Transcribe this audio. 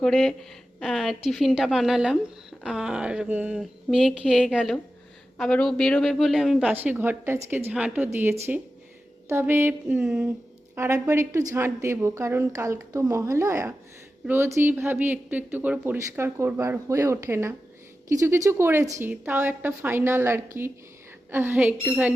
করে টিফিনটা বানালাম, আর মেয়ে খেয়ে গেল। আবার ও বেরোবে বলে আমি বাসি ঘরটা আজকে ঝাঁটও দিয়েছি। তবে আর একবার একটু ঝাঁট দেবো, কারণ কালকে তো মহালয়া। রোজই ভাবি একটু একটু করে পরিষ্কার করবার, হয়ে ওঠে না। কিছু কিছু করেছি, তাও একটা ফাইনাল আর কি একটুখানি।